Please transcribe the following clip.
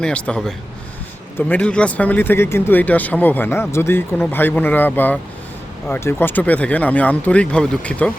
নিয়ে আসতে হবে। তো middle class family থেকে কিন্তু এইটা সম্ভব হয় না। যদি কোনো ভাই বোনেরা বা কেউ কষ্ট পেয়ে থাকেন, আমি আন্তরিকভাবে দুঃখিত।